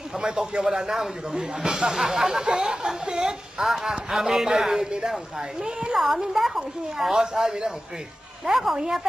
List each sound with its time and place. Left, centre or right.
0.1 s a woman's voice: centre
5.6 s speech: right
5.9 s a woman's voice: centre
8.5 s a woman's voice: centre